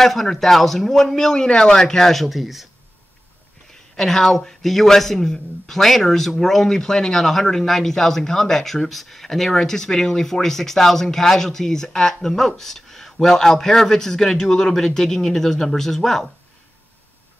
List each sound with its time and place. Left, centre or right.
0.0 s a man's voice: centre
3.7 s a man's voice: centre